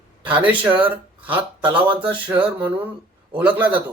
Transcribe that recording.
ठाणे शहर हा तलावांचा शहर म्हणून ओळखला जातो.